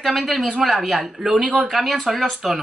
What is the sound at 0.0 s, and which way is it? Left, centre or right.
Speech, centre.